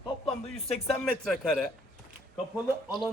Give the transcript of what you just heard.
Toplamda 180 metrekare kapalı alan.